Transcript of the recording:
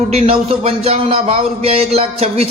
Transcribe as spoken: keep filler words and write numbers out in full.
નવસો પંચાણુંના ભાવ રૂપિયા એક લાખ છવ્વીસ.